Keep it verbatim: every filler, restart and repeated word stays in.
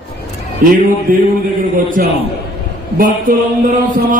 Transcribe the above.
ఈరోజు దేవుని దగ్గరకు వచ్చాం. భక్తులందరం సమా.